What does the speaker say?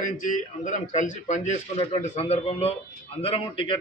అందరం కలిసి పనిచేసుకున్నటువంటి సందర్భంలో అందరము టికెట్.